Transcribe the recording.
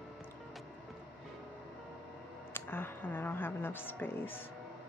And I don't have enough space.